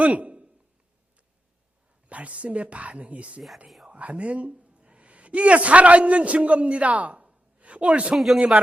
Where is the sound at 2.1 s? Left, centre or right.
Right.